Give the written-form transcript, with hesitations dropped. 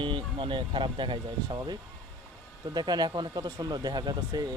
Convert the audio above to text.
মানে খারাপ দেখাই যায়, স্বাভাবিক। তো দেখেন এখন কত সুন্দর দেখা যাচ্ছে।